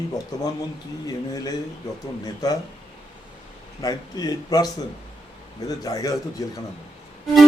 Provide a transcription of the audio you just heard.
বর্তমান মন্ত্রী, এমএলএ, যত নেতা, 98% এদের জায়গা হয়তো জেলখানার মধ্যে।